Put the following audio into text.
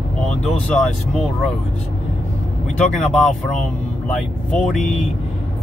On those small roads. We're talking about from like 40,